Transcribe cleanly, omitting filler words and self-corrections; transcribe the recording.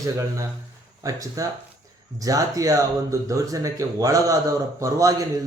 ಗಳನ್ನ ಹಚ್ಚುತ್ತಾ ಜಾತಿಯ ಒಂದು ದೌರ್ಜನ್ಯಕ್ಕೆ ಒಳಗಾದವರ ಪರವಾಗಿ.